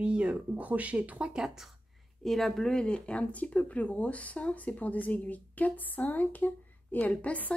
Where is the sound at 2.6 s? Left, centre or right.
Centre.